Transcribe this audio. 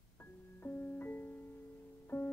(no speech)